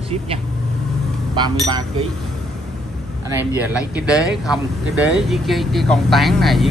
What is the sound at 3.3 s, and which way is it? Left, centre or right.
Speech, centre.